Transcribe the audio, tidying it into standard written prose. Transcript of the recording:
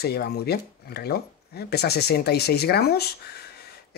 Se lleva muy bien el reloj, ¿eh? Pesa 66 gramos.